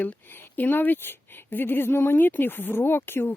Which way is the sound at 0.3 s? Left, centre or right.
Left.